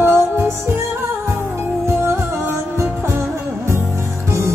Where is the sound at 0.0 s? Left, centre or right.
Right.